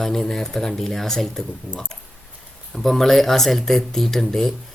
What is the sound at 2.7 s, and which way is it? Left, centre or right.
Speech, centre.